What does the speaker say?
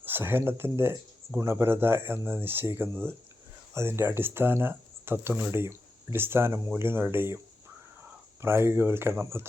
സഹകരണത്തിന്റെ ഗുണപരത എന്ന് നിശ്ചയിക്കുന്നത് അതിന്റെ അടിസ്ഥാന തത്വങ്ങളുടെയും അടിസ്ഥാന മൂല്യങ്ങളുടെയും പ്രായോഗികവൽക്കരണം.